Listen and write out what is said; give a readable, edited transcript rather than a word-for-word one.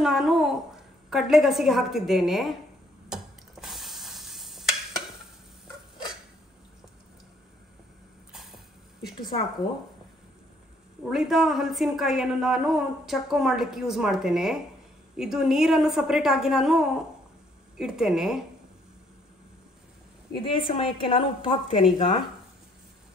ನಾನು ಕಡಲೆ ಗಸಿಗೆ ಹಾಕ್ತಿದ್ದೇನೆ. ಇಷ್ಟು ಸಾಕು. ಉಳಿದ ಹಲಸಿನಕಾಯಿಯನ್ನು ನಾನು ಚಕ್ಕೋ ಮಾಡಲಿಕ್ಕೆ ಯೂಸ್ ಮಾಡ್ತೇನೆ. ಇದು ನೀರನ್ನು ಸಪ್ರೇಟಾಗಿ ನಾನು ಇಡ್ತೇನೆ. ಇದೇ ಸಮಯಕ್ಕೆ ನಾನು ಉಪ್ಪು ಹಾಕ್ತೇನೆ ಈಗ.